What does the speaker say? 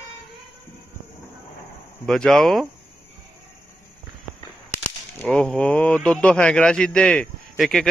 बजाओ। ओहो, दो दो फेंक रहा है सीधे, एक एक।